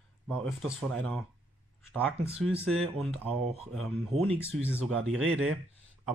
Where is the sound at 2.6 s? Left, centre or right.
Centre.